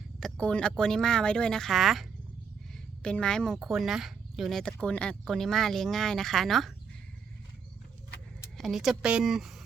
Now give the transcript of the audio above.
ตระกูลอโกนิมาไว้ด้วยนะคะ เป็นไม้มงคลนะ อยู่ในตระกูลอโกนิมาเลี้ยงง่ายนะคะเนาะ อันนี้จะเป็น